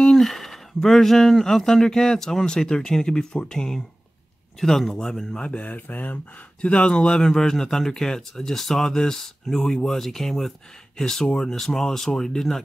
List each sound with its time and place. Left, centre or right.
0.0 s speech: centre
5.4 s speech: left
6.6 s speech: centre